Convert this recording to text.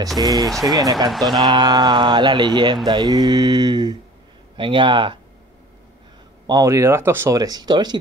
Sí, se viene Cantona, la leyenda ahí. Venga. Vamos a abrir ahora estos sobrecitos, a ver si